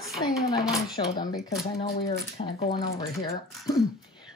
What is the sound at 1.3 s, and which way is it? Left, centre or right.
A woman's voice, left.